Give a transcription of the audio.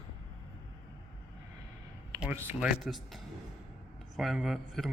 Ось latest firmware.